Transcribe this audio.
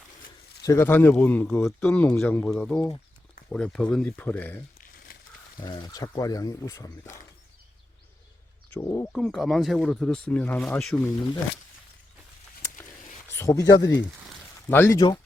제가 다녀본 그 어떤 농장보다도 올해 버건디 펄의 착과량이 우수합니다. 조금 까만색으로 들었으면 하는 아쉬움이 있는데 소비자들이 난리죠.